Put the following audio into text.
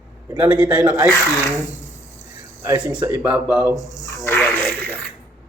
Maglalagay tayo ng icing. Icing sa ibabaw. O, yan, o, diba?